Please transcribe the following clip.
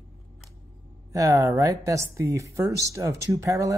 All right, that's the first of two parallels.